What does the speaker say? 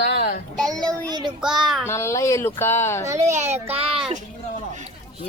తెల్ల ఎలుక. నల్ల ఎలుక. నలుగు ఎలుక.